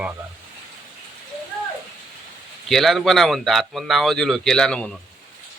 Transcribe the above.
माका. केलान पण म्हणता, आतमधनं आवाज दिलो केलान म्हणून.